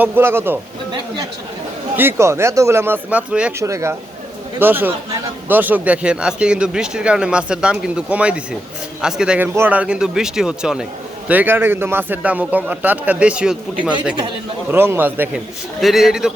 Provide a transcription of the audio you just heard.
সবগুলা কত? কি কন, এতগুলা মাছ মাত্র 100 টাকা। দর্শক দেখেন, আজকে কিন্তু বৃষ্টির কারণে মাছের দাম কিন্তু কমাই দিছে। আজকে দেখেন বর্ডার কিন্তু বৃষ্টি হচ্ছে অনেক, তো এই কারণে কিন্তু মাছের দামও কম। আর টাটকা দেশীয় পুঁটি মাছ দেখেন, রং মাছ দেখেন। তো এটি তো।